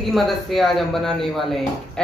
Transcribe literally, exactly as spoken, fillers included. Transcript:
की मदद से आज हम बनाने वाले हैं।